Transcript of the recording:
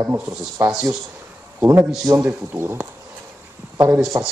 Nuestros espacios con una visión del futuro para el esparcimiento.